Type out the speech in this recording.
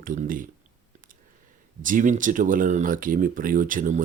ఉంటుంది. జీవించుట వలన నాకేమి ప్రయోజనము?